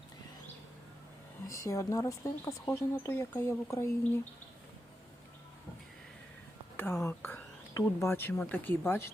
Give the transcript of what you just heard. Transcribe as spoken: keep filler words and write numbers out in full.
Ще одна рослинка схожа на ту, яка є в Україні. Так, тут бачимо такий, бачите,